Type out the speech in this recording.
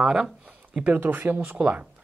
hipertrofia muscular.